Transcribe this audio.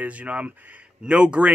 You know, I'm no